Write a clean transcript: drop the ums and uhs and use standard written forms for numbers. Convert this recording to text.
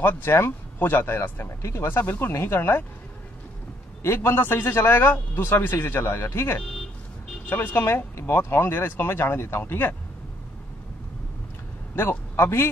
बहुत जैम हो जाता है रास्ते में, ठीक है। वैसा बिल्कुल नहीं करना है, एक बंदा सही से चलाएगा दूसरा भी सही से चलाएगा, ठीक है। चलो इसका मैं बहुत हॉर्न दे रहा है, इसको मैं जाने देता हूँ, ठीक है। देखो अभी।